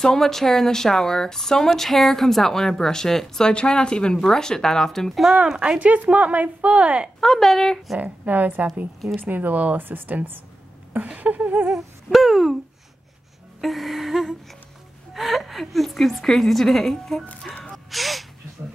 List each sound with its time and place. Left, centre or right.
0.0 s speech: centre
5.6 s speech: right
7.2 s a woman's voice: centre
8.0 s speech: right
12.1 s a woman's voice: centre
13.6 s a woman's voice: centre
17.9 s a woman's voice: centre